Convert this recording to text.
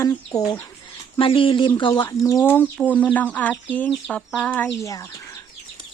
Ko malilim gawa nung puno ng ating papaya.